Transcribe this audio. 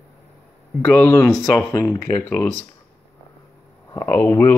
Golden Suffering Geckos will.